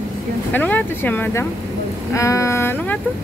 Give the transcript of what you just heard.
Ano nga to siya, madam? Ano nga to?